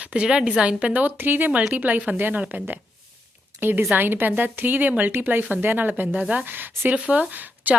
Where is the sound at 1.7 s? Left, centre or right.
Right.